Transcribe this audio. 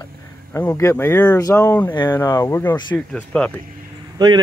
I'm gonna get my ears on and we're gonna shoot this puppy. Look at